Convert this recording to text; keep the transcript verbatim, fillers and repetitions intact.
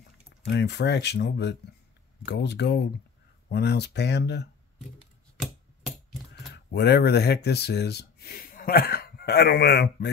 I ain't fractional, but gold's gold. One ounce panda. Whatever the heck this is. I don't know. Maybe.